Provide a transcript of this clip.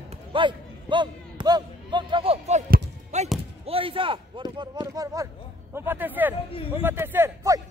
Vai, vamos, vamos, vamos, travou, foi. Vai, boa, Isa. Bora, bora, bora, bora, bora. Vamos pra terceira, vamos pra terceira. Foi.